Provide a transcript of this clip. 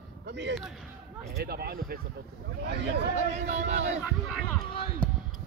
Komm hier. Er hält aber auch noch fester.